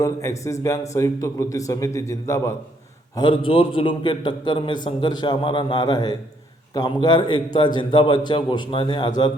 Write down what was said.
Axis bank संयुक्त कृती समिती जिंदाबाद, हर जोर जुलूम के टक्कर में संघर्ष हमारा नारा है, कामगार एकता जिंदाबादच्या घोषणाने आझाद.